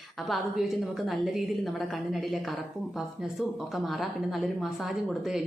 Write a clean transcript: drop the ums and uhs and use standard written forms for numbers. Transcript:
അപ്പോൾ അതുപയോഗിച്ച് നമുക്ക് നല്ല രീതിയിൽ നമ്മുടെ കണ്ണിനടിയിലെ കറുപ്പും പഫ്നെസ്സും ഒക്കെ മാറാം. പിന്നെ നല്ലൊരു മസാജും കൊടുത്തു കഴിഞ്ഞാൽ.